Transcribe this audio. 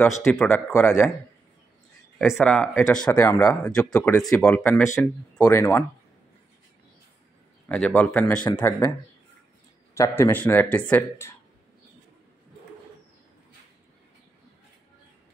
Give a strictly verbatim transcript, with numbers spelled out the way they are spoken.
দশটি প্রোডাক্ট করা যায়। এছাড়া এটার সাথে আমরা যুক্ত করেছি ball pen machine four in one. এই যে ball pen machine থাকবে, চারটি মেশিনের একটি সেট।